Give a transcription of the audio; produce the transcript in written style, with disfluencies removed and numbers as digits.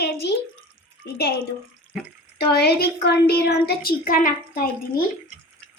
KG ಇದೆ ಇದು. ತೊಳೆದಿಕೊಂಡಿರುವಂಥ chicken ಹಾಕ್ತಾ ಇದ್ದೀನಿ.